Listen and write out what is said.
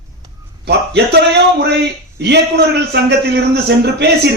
எத்தனையோ முறை இயக்குநர்கள் சங்கத்தில் இருந்து சென்று பேசி.